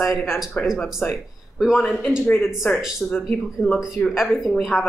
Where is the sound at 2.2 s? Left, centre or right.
Left.